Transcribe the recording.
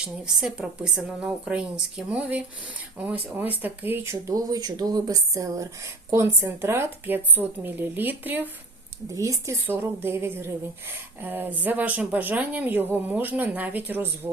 Все прописано на українській мові. Ось такий чудовий, чудовий бестселер. Концентрат 500 мл, 249 гривень. За вашим бажанням його можна навіть розводити.